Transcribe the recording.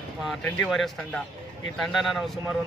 Trendy warriors ತಂಡ. ಈ ತಂಡನ ನಾವು ಸುಮಾರು.